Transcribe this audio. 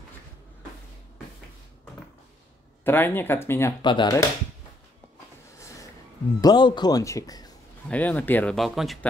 Тройник от меня в подарок. Балкончик. Наверное, первый балкончик.